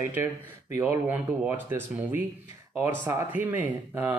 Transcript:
We all want to watch this movie. और साथ ही में